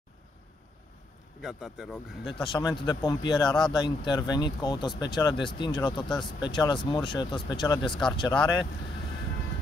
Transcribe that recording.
Gata, te rog. Detașamentul de pompieri Arad a intervenit cu autospecială de stingere, autospecială SMURD și autospecială de descarcerare.